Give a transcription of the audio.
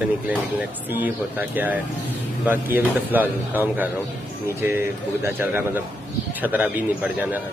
निकले, लेकिन let's see होता क्या है। बाकी अभी तो फिलहाल काम कर रहा हूँ, नीचे बुगदा चल रहा है, मतलब छतरा भी नहीं बढ़ जाना।